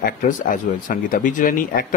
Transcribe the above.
Actress as well. Sangeeta Bijlani, actor.